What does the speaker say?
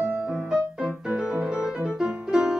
(no speech)